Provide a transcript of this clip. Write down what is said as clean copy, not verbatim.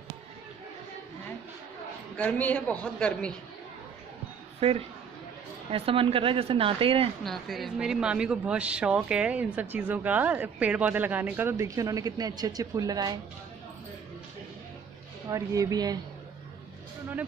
गर्मी है, बहुत गर्मी। फिर ऐसा मन कर रहा है जैसे नहाते ही रहें। नहाते रहें। मेरी मामी को बहुत शौक है इन सब चीज़ों का, पेड़ पौधे लगाने का। तो देखिए उन्होंने कितने अच्छे अच्छे फूल लगाए और ये भी हैं। उन्होंने।